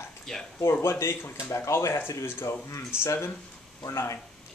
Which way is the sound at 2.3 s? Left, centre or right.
Left.